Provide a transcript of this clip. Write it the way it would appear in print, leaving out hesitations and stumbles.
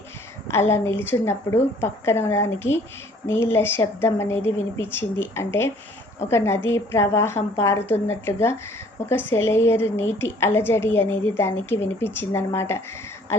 అలా నిలుచున్నప్పుడు పక్కన దానికి నీళ్ళ శబ్దం అనేది వినిపించింది. అంటే ఒక నది ప్రవాహం పారుతున్నట్లుగా ఒక సెలయేరు నీటి అలజడి అనేది దానికి వినిపించింది అనమాట.